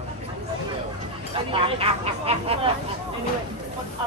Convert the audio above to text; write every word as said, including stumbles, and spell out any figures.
Anyway, anyway.